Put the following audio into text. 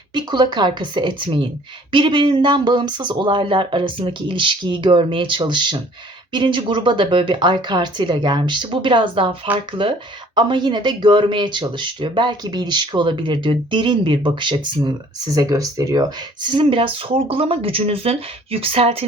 Bir kulak arkası etmeyin. Birbirinden bağımsız olaylar arasındaki ilişkiyi görmeye çalışın. Birinci gruba da böyle bir ay kartıyla gelmişti. Bu biraz daha farklı ama yine de görmeye çalış diyor. Belki bir ilişki olabilir diyor. Derin bir bakış açısını size gösteriyor. Sizin biraz sorgulama gücünüzün yükseltilmesi.